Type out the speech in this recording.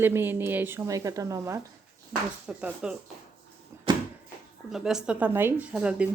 মেয়ে নিয়ে এই সময় কাটানো আমার ব্যস্ততা তো কোনো ব্যস্ততা নাই, সারাদিন।